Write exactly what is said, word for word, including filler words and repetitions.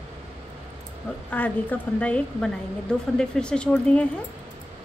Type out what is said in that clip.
और आगे का फंदा एक बनाएंगे। दो फंदे फिर से छोड़ दिए हैं।